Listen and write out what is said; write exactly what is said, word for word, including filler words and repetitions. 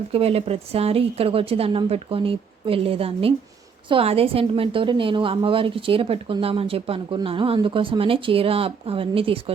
వెళ్ళే ప్రతిసారి ఇక్కడికి వచ్చి దండం పెట్టుకొని వెళ్ళేదాన్ని. సో అదే సెంటిమెంట్ తోటి నేను అమ్మవారికి చీర పెట్టుకుందామని చెప్పి అనుకున్నాను. అందుకోసమనే చీర అవన్నీ తీసుకొ.